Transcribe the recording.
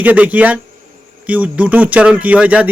দেখি আর কি দুটো উচ্চারণ কি হয় যা।